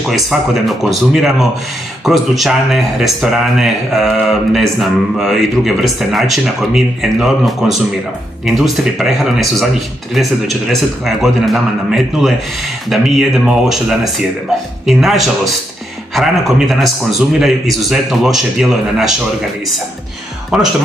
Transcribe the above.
Koje svakodnevno konzumiramo kroz dućane, restorane, ne znam, i druge vrste načina koje mi enormno konzumiramo. Industrije prehrane su zadnjih 30 do 40 godina nama nametnule da mi jedemo ovo što danas jedemo. I nažalost, hrana koju mi danas konzumiraju izuzetno loše djeluje na naš organizam. Ono što